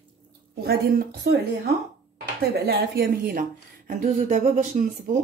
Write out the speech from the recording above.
وغادي نقصوا عليها طيب على عافية مهيله. ندوزو دابا باش نصبو.